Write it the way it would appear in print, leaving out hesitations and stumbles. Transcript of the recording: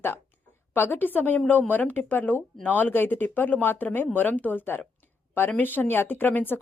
పగటి సమయంలో మొరం టిప్పర్లు 4-5 టిప్పర్లు మాత్రమే మొరం తోల్తారు. పర్మిషన్ని అతిక్రమించ.